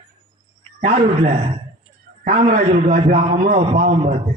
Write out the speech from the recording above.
யார் வீட்டில்? காமராஜர் வீட்டு. அம்மாவை பாவம் பார்த்து.